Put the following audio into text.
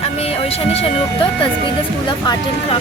আমি Oishani Sengupta, Tasbir the school of art and.